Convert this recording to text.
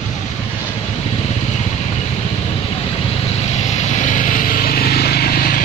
(no speech)